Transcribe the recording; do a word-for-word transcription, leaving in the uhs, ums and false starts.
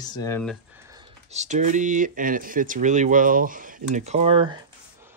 And sturdy, and it fits really well in the car.